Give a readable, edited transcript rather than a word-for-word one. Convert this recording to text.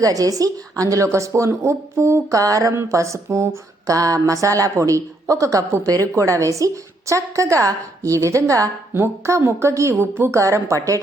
చేసి అందులో ఒక స్పూన్ ఉప్పు, కారం, పసుపు, మసాలా పొడి, ఒక కప్పు పెరుగు కూడా వేసి చక్కగా ఈ విధంగా ముక్క ముక్కకి ఉప్పు కారం పట్టేట.